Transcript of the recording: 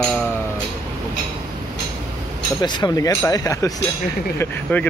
Tapi asa mending eta ya harusnya. Tapi.